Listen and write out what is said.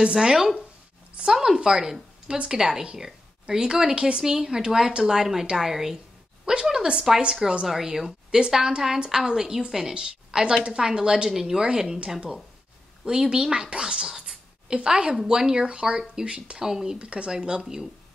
Shazam? Someone farted. Let's get out of here. Are you going to kiss me, or do I have to lie to my diary? Which one of the Spice Girls are you? This Valentine's, I'm gonna let you finish. I'd like to find the legend in your hidden temple. Will you be my precious? If I have won your heart, you should tell me because I love you.